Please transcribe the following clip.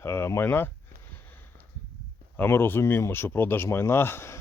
майна. А ми розуміємо, що продаж майна.